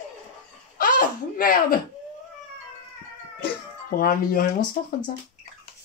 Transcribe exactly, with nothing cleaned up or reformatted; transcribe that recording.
Ah, merde! Pour améliorer mon score comme ça.